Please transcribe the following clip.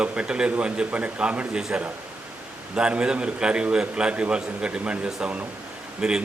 పెట్టలేదు అని చెప్పని కామెంట్ చేశారా? దాని మీద మీరు క్లారిటీ ఇవ్వాల్సిందిగా డిమాండ్ చేస్తూ ఉన్నాం. మీరు.